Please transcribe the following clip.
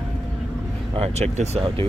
All right, check this out, dude.